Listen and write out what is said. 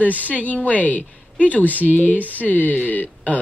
是因为郁主席是。